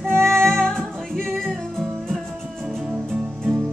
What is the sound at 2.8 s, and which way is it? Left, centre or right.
Music, right.